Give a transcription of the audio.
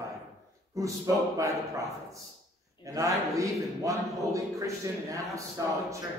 Who spoke by the prophets. And I believe in one holy Christian and apostolic church.